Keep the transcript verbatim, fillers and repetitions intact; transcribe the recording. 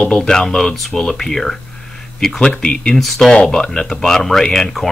Downloads will appear. If you click the Install button at the bottom right hand corner,